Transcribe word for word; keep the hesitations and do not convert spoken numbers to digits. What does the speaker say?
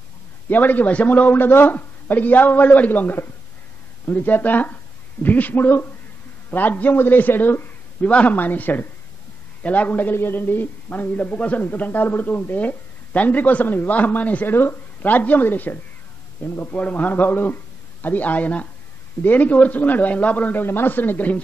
ఎవడికి వశములో ఉండదో వాడికి ఎవళ్ళు వాడికి లొంగరు. అందుచేత భీష్ముడు రాజ్యం వదిలేశాడు, వివాహం మానేశాడు. ఎలాగుండగలిగాడండి? మనం ఈ డబ్బు కోసం ఇంత తంటాలు పడుతూ ఉంటే తండ్రి కోసం వివాహం మానేశాడు, రాజ్యం వదిలేశాడు. ఏం గొప్పవాడు మహానుభావుడు. అది ఆయన దేనికి ఓర్చుకున్నాడు? ఆయన లోపల ఉన్నటువంటి మనస్సును నిగ్రహించు.